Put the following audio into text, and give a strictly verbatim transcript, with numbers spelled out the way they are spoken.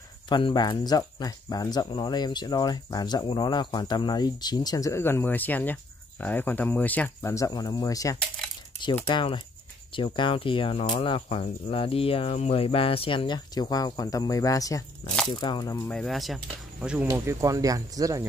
Phần bản rộng này, bản rộng của nó đây em sẽ đo đây, bản rộng của nó là khoảng tầm là đi chín xăng ti mét rưỡi, gần mười xăng ti mét nhé. Đấy, khoảng tầm mười xăng ti mét, bản rộng khoảng là mười xăng ti mét. Chiều cao này, chiều cao thì nó là khoảng là đi mười ba xăng ti mét nhá, chiều cao khoảng tầm mười ba xăng ti mét. Đấy, chiều cao là mười ba xăng ti mét. Nói chung một cái con đèn rất là nhỏ.